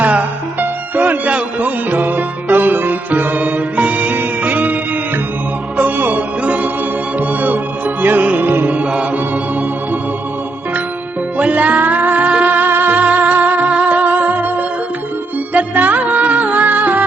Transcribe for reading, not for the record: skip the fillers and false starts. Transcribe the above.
ထွန်းတောက်ဘုန်းတော် အောင်လုံးကျော်သည် သုံးမော်လူတို့ညံပါ ဝလာတသာ။